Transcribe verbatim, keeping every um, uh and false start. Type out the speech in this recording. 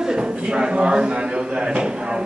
Been trying hard, and I know that, you know,